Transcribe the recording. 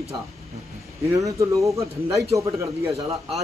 था। इन्होंने तो लोगों का धंधा ही चौपट कर दिया साला। आज।